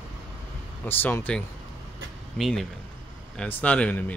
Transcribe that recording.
Or something minivan. And it's not even a minivan.